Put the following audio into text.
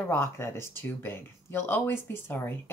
Rock that is too big. You'll always be sorry.